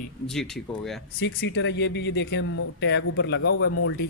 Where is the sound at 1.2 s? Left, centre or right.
Left.